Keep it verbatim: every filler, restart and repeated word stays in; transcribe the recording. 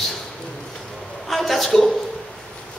All right, that's cool.